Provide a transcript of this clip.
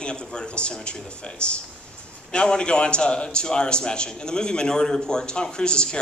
Up the vertical symmetry of the face. Now I want to go on to iris matching. In the movie Minority Report, Tom Cruise's character